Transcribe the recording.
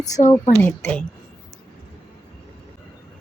चव पण येते.